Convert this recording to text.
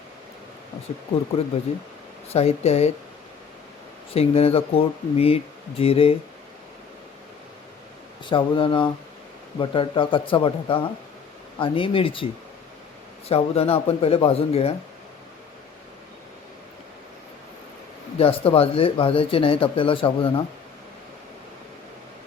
अशी कुरकुरीत भजी. साहित्य आहेत शेंगदाण्याचा कूट, मीठ, जिरे, साबुदाणा, बटाटा, कच्चा बटाटा हा आणि मिरची. साबुदाणा आपण पहिले भाजून घेऊया. जास्त भाजायचे नाहीत आपल्याला साबुदाणा.